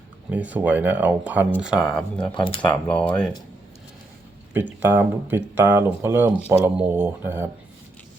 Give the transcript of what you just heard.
นี่สวยนะเอา1,300นะ1,300ปิดตาหลวงพ่อเริ่มปรโมนะครับ